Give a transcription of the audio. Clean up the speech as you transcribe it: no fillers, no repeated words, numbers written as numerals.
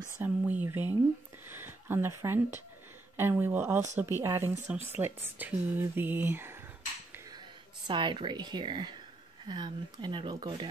Some weaving on the front, and we will also be adding some slits to the side right here, and it will go down.